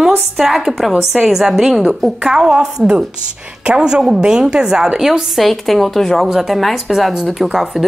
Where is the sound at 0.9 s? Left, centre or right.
Centre.